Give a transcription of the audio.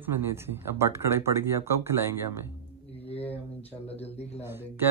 में नहीं थी, अब बट कढ़ाई पड़ गई, अब कब खिलाएंगे हमें? ये हम इंशाल्लाह जल्दी खिला देंगे।